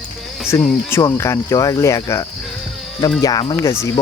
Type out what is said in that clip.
ซึ่งช่วงการเจาะแรกๆ ก็น้ำยางมันก็สิบ่